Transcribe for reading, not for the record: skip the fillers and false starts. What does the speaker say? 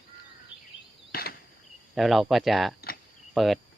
แล้วเราก็จะเปิด